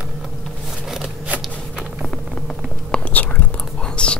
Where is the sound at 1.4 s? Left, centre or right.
Centre.